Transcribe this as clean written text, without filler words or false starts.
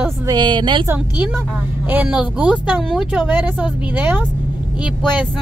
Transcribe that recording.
De Nelson Quino. Nos gustan mucho ver esos videos y pues.